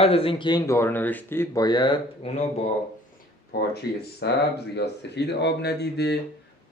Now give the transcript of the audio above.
بعد از اینکه این دعا رو نوشتید باید اونو با پارچه سبز یا سفید آب ندیده.